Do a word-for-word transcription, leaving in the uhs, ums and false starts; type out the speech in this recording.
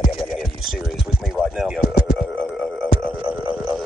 Are you serious with me right now?